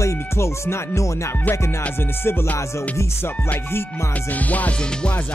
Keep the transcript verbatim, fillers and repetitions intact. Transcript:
Play me close, not knowing, not recognizing the civilizer. He's up like heat mising, wise and wiser.